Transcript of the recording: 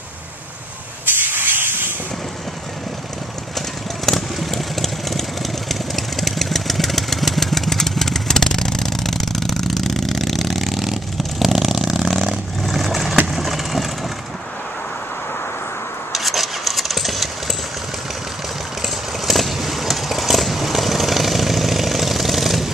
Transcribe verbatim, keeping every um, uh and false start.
(no speech)